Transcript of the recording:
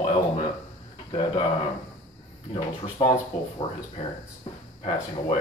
Element that, you know, was responsible for his parents passing away.